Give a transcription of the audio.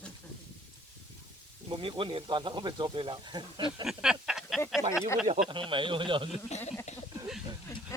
บ่มีคนเห็นตอนเขาไปจบเลยแล้ว ไม่อยู่ผู้เดียว ไหมอยู่เดียว